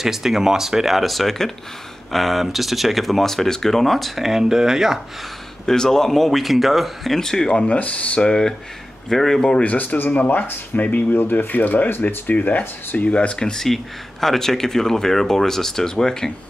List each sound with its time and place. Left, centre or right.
0.0 s speech: centre
5.7 s speech: centre
7.2 s speech: centre
7.5 s speech: left; by 9.6 s centre
9.6 s speech: left
13.5 s speech: centre